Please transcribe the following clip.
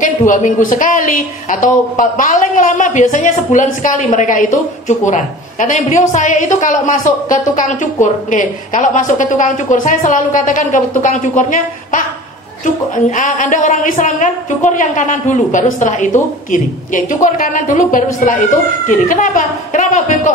2 minggu sekali atau paling lama biasanya sebulan sekali mereka itu cukuran. Katanya beliau, saya itu kalau masuk ke tukang cukur, okay, kalau masuk ke tukang cukur, saya selalu katakan ke tukang cukurnya, "Pak, cukur, Anda orang Islam kan, cukur yang kanan dulu, baru setelah itu kiri. Ya, cukur kanan dulu, baru setelah itu kiri." Kenapa? Kenapa, Beb, kok?